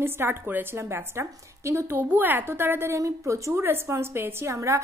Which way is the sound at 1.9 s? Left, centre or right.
Right.